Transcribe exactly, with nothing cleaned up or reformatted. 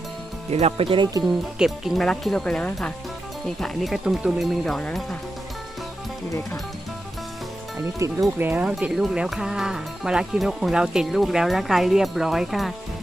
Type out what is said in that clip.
เดี๋ยวเราก็จะได้กินเก็บกินมะระขี้นกกันแล้วนะคะ นี่ค่ะ อันนี้ก็ตุมๆอีกหนึ่งดอกแล้วนะคะ นี่เลยค่ะ อันนี้ติดลูกแล้วติดลูกแล้วค่ะมะระขี้นกของเราติดลูกแล้วนะคะเรียบร้อยค่ะ